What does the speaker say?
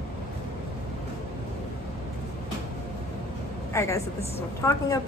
Alright guys, so this is what I'm talking about.